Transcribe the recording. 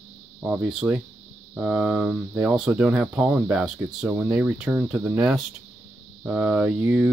obviously. They also don't have pollen baskets, so when they return to the nest, you